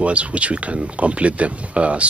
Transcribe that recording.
Towards which we can complete them.